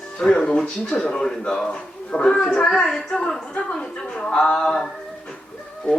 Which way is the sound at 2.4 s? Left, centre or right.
Left.